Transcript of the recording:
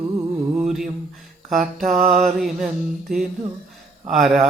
കാട്ടാറിനെന്തിനു ആരാ.